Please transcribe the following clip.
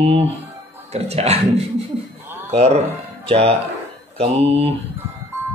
Kerjaan. Kerja.